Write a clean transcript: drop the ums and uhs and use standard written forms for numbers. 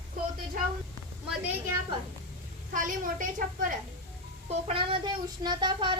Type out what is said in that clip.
खोत जाऊन मध्ये गॅप आहे. खाली मोठे छप्पर आहे. कोकणामध्ये उष्णता फार.